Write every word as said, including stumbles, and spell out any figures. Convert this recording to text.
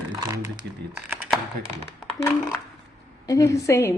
এটার মধ্যে কি দিয়েছে? তিনটা কেন? সেম।